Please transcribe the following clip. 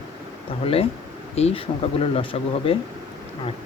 তাহলে এই সংখ্যাগুলোর লসাগু হবে 8।